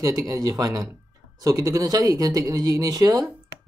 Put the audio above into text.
Kinetic energy final. So kita kena cari kinetic energy initial.